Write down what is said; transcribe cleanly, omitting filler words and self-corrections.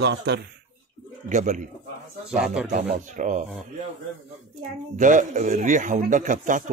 زعتر جبلي. بتاع زعتر جبلي. مصر. ده الريحة والنكهه بتاعته.